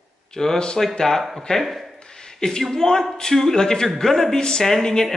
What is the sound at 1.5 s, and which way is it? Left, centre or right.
Speech, left.